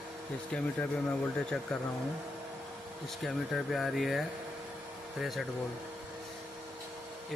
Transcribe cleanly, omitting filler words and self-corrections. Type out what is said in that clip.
इसके मीटर पे मैं वोल्टेज चेक कर रहा हूँ। इसके मीटर पे आ रही है 63 वोल्ट।